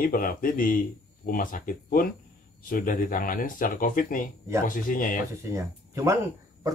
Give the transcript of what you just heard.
Berarti di rumah sakit pun sudah ditanganin secara COVID nih, ya, posisinya ya. Posisinya. Cuman.